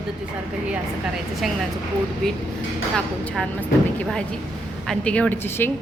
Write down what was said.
पद्धतीसारखं हे असं करायचं, शेंगदाण्याचं कूट बीट टाकून छान मस्तपैकी भाजी आणि ती घेवडीची शेंग.